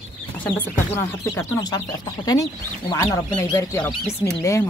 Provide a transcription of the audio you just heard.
عشان بس الكرتونه أنا حطيت الكرتونه مش عارفه افتحه تاني. ومعانا ربنا يبارك يا رب. بسم الله.